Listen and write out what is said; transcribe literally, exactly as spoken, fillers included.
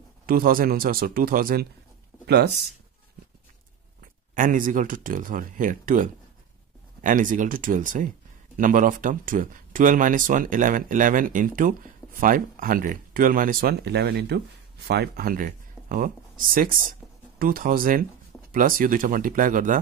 two thousand हुन्छ so two thousand plus n is equal to twelve here twelve n is equal to twelve छ है number of term twelve twelve minus one eleven eleven into five hundred twelve minus one eleven into five hundred हो six two thousand plus यो दुइटा multiply गर्दा।